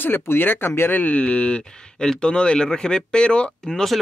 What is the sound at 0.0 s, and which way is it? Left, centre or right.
Speech, left.